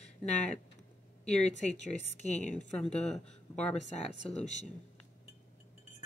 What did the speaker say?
Not irritate your skin from the Barbicide solution.